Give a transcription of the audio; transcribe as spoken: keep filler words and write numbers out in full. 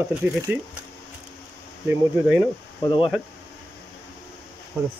ال V F T اللي موجودة هنا، هذا واحد، هذا.